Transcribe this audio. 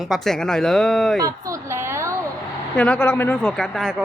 ปรับแสงกันหน่อยเลย ปรับสุดแล้ว อย่างน้อยก็ล็อก manual focus ได้ก็